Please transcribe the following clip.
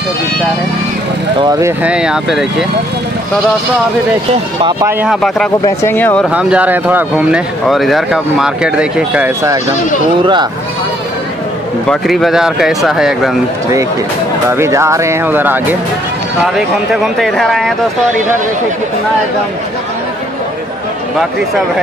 बिकता है। तो अभी है यहाँ पे देखिए। तो दोस्तों अभी देखिए पापा यहाँ बकरा को बेचेंगे और हम जा रहे हैं थोड़ा घूमने। और इधर का मार्केट देखिए कैसा एकदम पूरा बकरी बाजार कैसा है एकदम देखिए। तो अभी जा रहे हैं उधर आगे। तो अभी घूमते घूमते इधर आए हैं दोस्तों, और इधर देखिए कितना एकदम बकरी सब है।